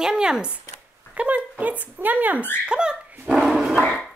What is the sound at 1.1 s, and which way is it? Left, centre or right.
Speech, right.